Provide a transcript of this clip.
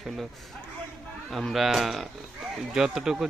আসলে আমরা যতটুকু।